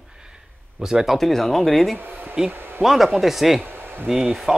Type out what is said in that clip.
Você vai estar utilizando o OnGrid e quando acontecer de